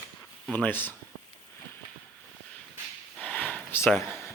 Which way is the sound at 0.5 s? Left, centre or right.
Left.